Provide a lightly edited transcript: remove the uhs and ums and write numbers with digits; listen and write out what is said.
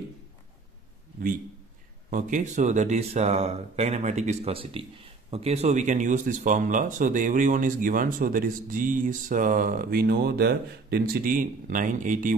V. Okay, so that is kinematic viscosity. Okay, so we can use this formula. So the everyone is given. So that is G is we know the density 981.